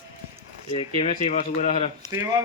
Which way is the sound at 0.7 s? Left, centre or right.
Left.